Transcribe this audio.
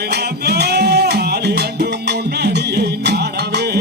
காலிரண்டும் முன்னடியை நாடவே.